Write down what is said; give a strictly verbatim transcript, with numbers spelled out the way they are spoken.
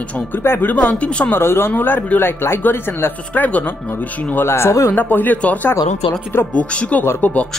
छौँ। कृपया भिडियोमा अन्तिमसम्म रहिरहनुहोला र भिडियोलाई लाइक गरी च्यानललाई सब्स्क्राइब गर्न नबिर्सिनुहोला। सबैभन्दा पहिले चर्चा गरौँ चलचित्र बोक्सीको घरको बक्स।